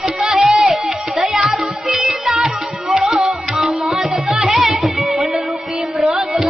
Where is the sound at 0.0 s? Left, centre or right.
Centre.